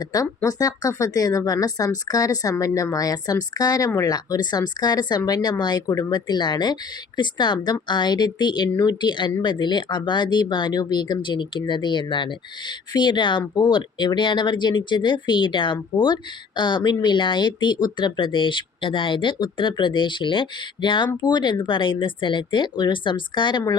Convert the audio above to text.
അർത്ഥം മുസഖഫത്ത് എന്ന് പറഞ്ഞ സംസ്കാര സമ്പന്നമായ, സംസ്കാരമുള്ള ഒരു സംസ്കാര സമ്പന്നമായ കുടുംബത്തിലാണ് ക്രിസ്താബ്ദം 1850 അബാദി ബാനു ബീഗം ജനിക്കുന്നത് എന്നാണ്. ഫി രാംപൂർ, എവിടെയാണ് അവർ ജനിച്ചത്? ഫി രാംപൂർ മിൻ വിലായത്തി ഉത്തർപ്രദേശ്, അതായത് ഉത്തർപ്രദേശിലെ രാംപൂർ എന്ന് പറയുന്ന സ്ഥലത്ത് ഒരു സംസ്കാരമുള്ള